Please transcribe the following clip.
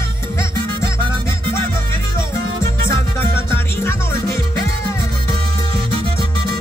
Para mi pueblo querido, Santa Catarina Noltepec.